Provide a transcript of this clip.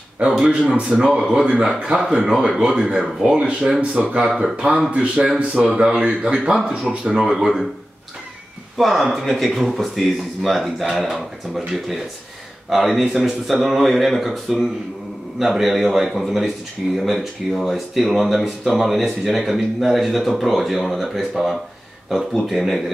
Evo, bliži nam se nova godina. Kakve nove godine voliš, Emso, kakve pamtiš, Emso, da li pamtiš uopšte nove godine? Pamtim neke gluposti iz mladih dana, ono kad sam baš bio klinac. Ali nisam nešto sad ono novije vrijeme kako su nabrijali ovaj konzumeristički, američki ovaj stil, onda mi se to malo i ne sviđa, nekad mi najrađe da to prođe, ono da prespavam, da otputujem negde.